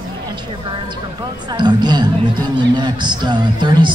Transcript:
Entry burns from both sides. Again, within the next 30